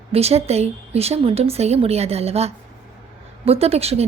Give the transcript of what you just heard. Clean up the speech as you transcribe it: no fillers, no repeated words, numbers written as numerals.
விஷத்தை விஷம் ஒன்றும் செய்ய முடியாது அல்லவா? புத்த பிக்ஷுவின்